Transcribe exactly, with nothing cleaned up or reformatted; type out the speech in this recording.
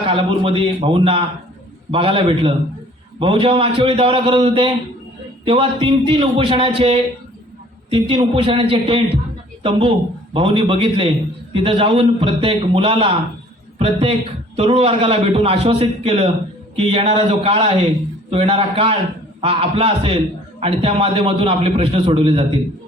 खालापूरमध्ये भाऊंना बघायला भेटलं. भाऊ जेव्हा मागच्या वेळी दौरा करत होते तेव्हा तीन तीन उपोषणाचे तीन तीन उपोषणाचे टेंट, तंबू भाऊंनी बघितले. तिथं जाऊन प्रत्येक मुलाला, प्रत्येक तरुण वर्गाला भेटून आश्वासित केलं की येणारा जो काळ आहे तो येणारा काळ हा आपला असेल आणि त्या माध्यमातून आपले प्रश्न सोडवले जातील.